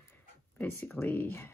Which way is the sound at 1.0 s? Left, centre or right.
Left.